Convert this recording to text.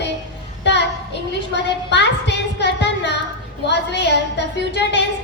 तर इंग्लिशमध्ये past tense करताना वॉज, वेअर, तर फ्युचर टेन्स.